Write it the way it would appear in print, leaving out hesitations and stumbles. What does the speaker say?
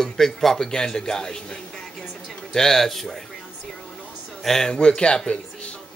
Big propaganda guys, man. That's right. And we're capitalists.